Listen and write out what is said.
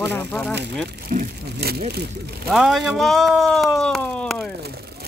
Anh em ơi.